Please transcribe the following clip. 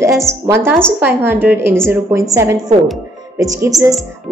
Is 1500 into 0.74, which gives us